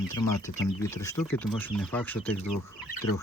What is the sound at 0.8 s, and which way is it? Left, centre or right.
Speech, centre.